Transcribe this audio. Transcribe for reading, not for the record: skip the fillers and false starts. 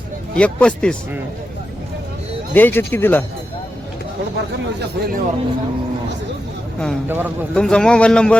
1.35. द्यायचेत कितीला? थोडंफार कमी जास्त होईल व्यवहारात. हां. तुमचा मोबाईल नंबर?